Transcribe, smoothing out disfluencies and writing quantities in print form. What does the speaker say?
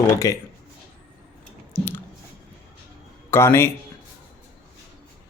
Okay. కానీ.